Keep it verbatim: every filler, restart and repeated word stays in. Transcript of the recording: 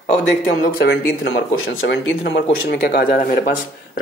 अब देखते हैं हम लोग seventeenth number question. Seventeenth number question में क्या कहा जा रहा है मेरे पास?